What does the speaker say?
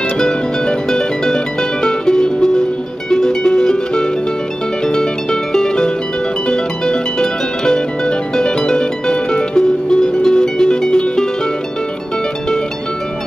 (no speech)